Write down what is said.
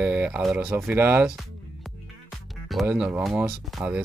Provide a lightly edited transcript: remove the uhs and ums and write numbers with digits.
A drosófilas, pues nos vamos a